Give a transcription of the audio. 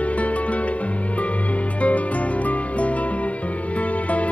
(no speech)